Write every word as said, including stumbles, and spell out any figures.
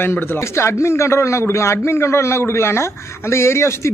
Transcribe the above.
பயன்படுத்தலாம். Next admin control என்ன கொடுக்கலாம்? அட்மின் கண்ட்ரோல் என்ன கொடுக்கலாம்னா அந்த ஏரியா சுற்றி.